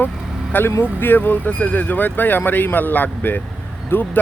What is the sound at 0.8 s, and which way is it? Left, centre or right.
Speech, left.